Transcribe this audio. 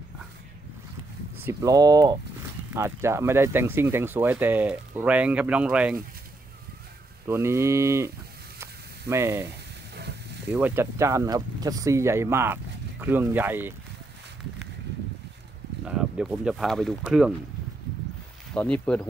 10 ล้อ อาจจะไม่ได้แต่งซิ่งแต่งสวยแต่แรงครับพี่น้องแรง ตัวนี้ แม่ ถือว่าจัดจ้านครับชัสซีใหญ่มากเครื่องใหญ่ นะครับเดี๋ยวผมจะพาไปดูเครื่อง ตอนนี้เปิด